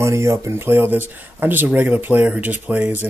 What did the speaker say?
Money up and play all this. I'm just a regular player who just plays.